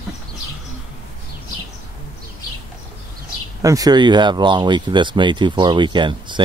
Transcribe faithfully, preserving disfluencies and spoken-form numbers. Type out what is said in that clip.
I'm sure you have a long week this May two four weekend. Same.